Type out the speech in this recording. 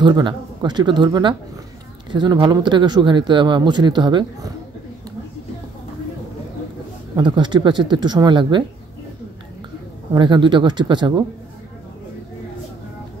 ধরবে না, কস্টিপটা ধরবে না, সেজন্য ভালো মতো এটাকে শুকিয়ে নিতে, মুছে নিতে হবে। আমাদের কস্টিপ পেঁচাতে একটু সময় লাগবে। আমরা এখানে দুইটা কস্টিপ পেঁচাবো।